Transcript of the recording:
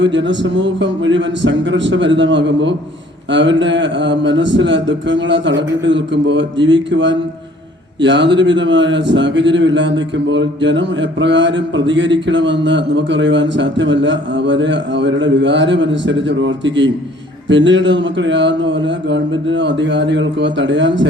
ജനസമൂഹം മുഴുവൻ സംഘർഷഭരിതമാകുമ്പോൾ, അവരുടെ മനസ്സിലെ ദുഃഖങ്ങളെ തളർന്നിട്ട് നിൽക്കുമ്പോൾ, ജീവിക്കുവാൻ യാതൊരു വിധമായ സാഹചര്യമില്ലാതെ നിൽക്കുമ്പോൾ ജനം എപ്രകാരം പ്രതികരിക്കണമെന്ന് നമുക്കറിയുവാൻ സാധ്യമല്ല. അവർ അവരുടെ വികാരമനുസരിച്ച് പ്രവർത്തിക്കുകയും പിന്നീട് നമുക്കറിയാവുന്ന പോലെ ഗവൺമെൻറ്റിനോ അധികാരികൾക്കോ തടയാൻ.